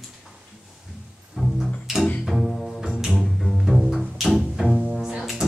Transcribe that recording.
Sound.